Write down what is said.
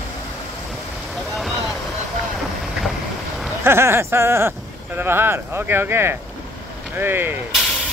Sadabahar. Oke. Hey.